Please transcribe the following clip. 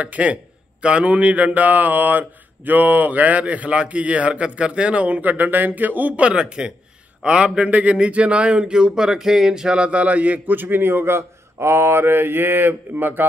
रखें। कानूनी डंडा और जो गैर अखलाकी ये हरकत करते हैं ना, उनका डंडा इनके ऊपर रखें। आप डंडे के नीचे ना आए, उनके ऊपर रखें, इंशाअल्लाह ताला ये कुछ भी नहीं होगा। और ये मका।